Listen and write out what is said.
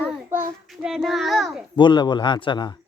बोल बोल, हां चल, हां.